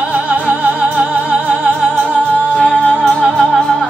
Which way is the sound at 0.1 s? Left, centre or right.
Right.